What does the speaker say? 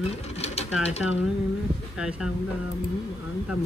Cài xong nó cài xong chúng ta.